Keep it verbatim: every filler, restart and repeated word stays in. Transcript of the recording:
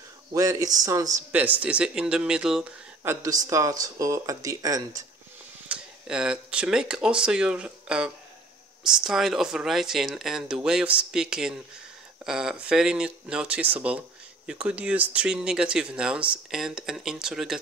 Where it sounds best. Is it in the middle, at the start, or at the end? Uh, to make also your uh, style of writing and the way of speaking uh, very noticeable, you could use three negative nouns and an interrogative.